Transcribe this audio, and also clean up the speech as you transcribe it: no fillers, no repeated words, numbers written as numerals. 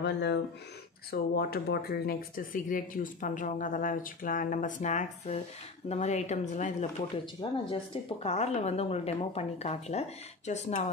So water bottle, next cigarette use பண்ணுறவங்க அதெல்லாம் வச்சுக்கலாம். நம்ம ஸ்நாக்ஸு அந்த மாதிரி ஐட்டம்ஸ்லாம் இதில் போட்டு வச்சுக்கலாம். நான் ஜஸ்ட் இப்போ காரில் வந்து உங்களுக்கு டெமோ பண்ணி காட்டல, ஜஸ்ட் நான்.